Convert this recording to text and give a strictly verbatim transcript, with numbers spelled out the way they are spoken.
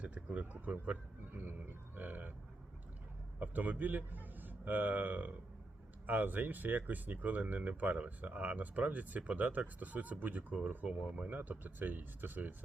Коли купуємо квар- м, е, автомобілі. Е, а за інше якось ніколи не, не парилися. А насправді цей податок стосується будь-якого рухомого майна, тобто це і стосується.